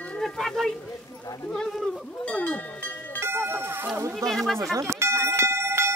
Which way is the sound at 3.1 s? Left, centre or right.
Right.